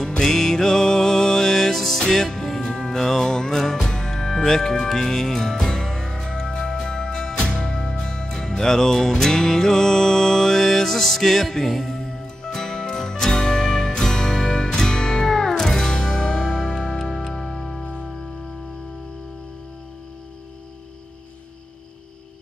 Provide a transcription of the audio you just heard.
Needle is a skipping on the record again. That old needle is a skipping.